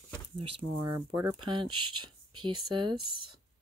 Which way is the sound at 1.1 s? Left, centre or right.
Centre.